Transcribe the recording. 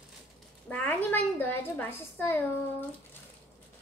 많이 많이 넣어야지 맛있어요.